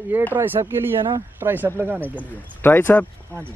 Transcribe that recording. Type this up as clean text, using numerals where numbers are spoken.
ये ट्राइसेप के लिए है ना, ट्राइसेप लगाने के लिए। ट्राइसेप? हाँ जी।